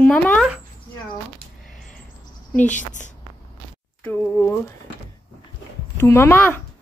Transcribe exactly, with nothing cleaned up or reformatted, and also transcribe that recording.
Mama? Ja. Nichts. Du. Du Mama?